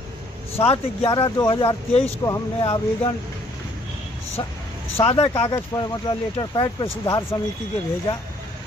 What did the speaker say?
7/11/2023 को हमने आवेदन सादा कागज़ पर, मतलब लेटर पैड पर सुधार समिति के भेजा।